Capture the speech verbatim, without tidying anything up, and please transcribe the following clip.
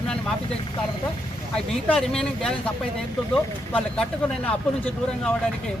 రుణాన్ని మాఫీ చేసిన తర్వాత ఆ మిగతా రిమైనింగ్ బ్యాలెన్స్ అప్పు అయితే ఎంత ఉందో వాళ్ళు కట్టుకున్న అప్పు నుంచి దూరం కావడానికి.